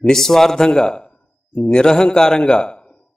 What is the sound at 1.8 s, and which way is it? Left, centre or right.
Speech, centre.